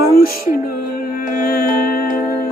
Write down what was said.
당신을.